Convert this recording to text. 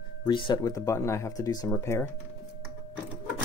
Reset with the button. I have to do some repair.